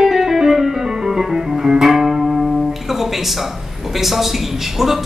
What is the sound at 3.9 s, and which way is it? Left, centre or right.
A woman's voice, centre.